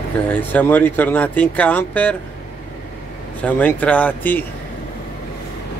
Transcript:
Ok, siamo ritornati in camper, siamo entrati.